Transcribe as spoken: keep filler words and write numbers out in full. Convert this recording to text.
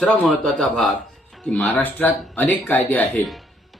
दुसरा महत्त्वाचा भाग की महाराष्ट्रात अनेक कायदे आहेत.